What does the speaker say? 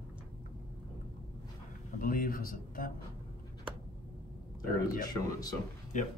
I believe, was it that one? There it is, it's showing it, so. Yep.